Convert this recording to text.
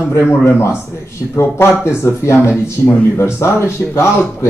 În vremurile noastre. Și pe o parte să fie a medicinii universale și pe